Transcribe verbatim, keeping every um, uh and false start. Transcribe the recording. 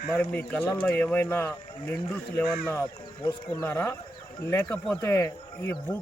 మరి మీ కళ్ళల్లో ఏమైనా నిండుసులు ఏమన్నా పోసుకున్నారా, లేకపోతే ఈ భూ